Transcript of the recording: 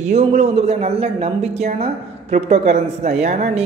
இவங்களும் வந்து பார்த்தீங்கன்னா நல்ல நம்பிக்கையான கிரிப்டோ கரன்சி தான். ஏன்னா